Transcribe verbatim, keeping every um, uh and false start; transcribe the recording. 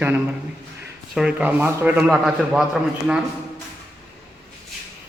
Number అండి. So ఇక్కడ master బెడ్రూమ్లో అటాచ్డ్ బాత్రూమ్ ఇచ్చినారు.